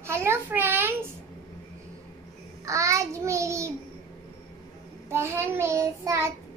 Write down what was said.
Hello friends, आज मेरी बहन मेरे साथ।